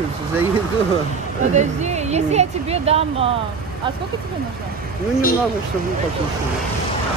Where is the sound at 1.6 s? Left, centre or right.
Centre.